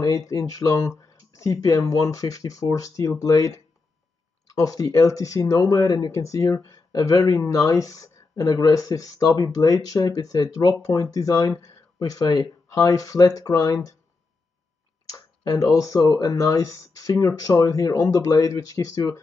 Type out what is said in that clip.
1/8 inch long CPM 154 steel blade of the LTC Nomad, and you can see here a very nice and aggressive stubby blade shape. It's a drop point design with a high flat grind and also a nice finger choil here on the blade, which gives you